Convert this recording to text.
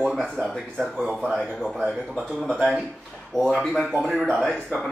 Call message आते हैं कि सर कोई ऑफर आएगा, कोई ऑफर आएगा, तो बच्चों को बताया नहीं। और अभी मैंने कम्युनिटी में डाला है, इस पर अपन।